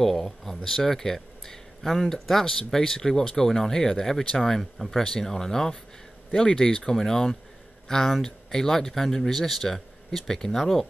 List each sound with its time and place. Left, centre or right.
0.0 s speech: centre